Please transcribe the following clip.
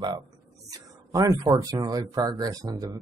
About. Unfortunately, progress on